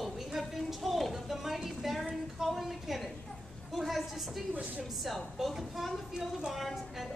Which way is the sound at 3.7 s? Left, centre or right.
Centre.